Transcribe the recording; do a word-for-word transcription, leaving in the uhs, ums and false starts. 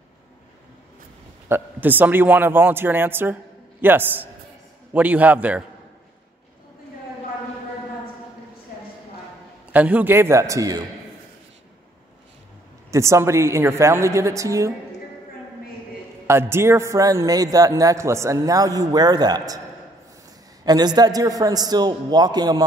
Uh, does somebody want to volunteer an answer? Yes. What do you have there? And who gave that to you? Did somebody in your family give it to you? A dear friend made that necklace, and now you wear that. And is that dear friend still walking among